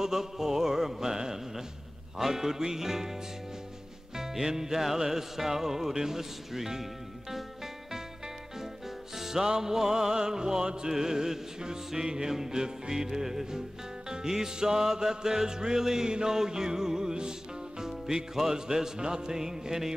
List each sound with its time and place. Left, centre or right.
0.0 s music: centre
4.2 s music: centre